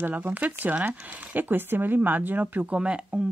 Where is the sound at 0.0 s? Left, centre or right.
Right.